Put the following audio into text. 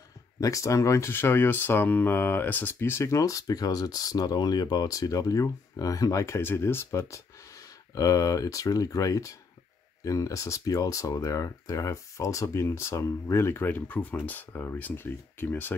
Next, I'm going to show you some SSB signals, because it's not only about CW. In my case it is, but it's really great in SSB also. There have also been some really great improvements recently. Give me a second.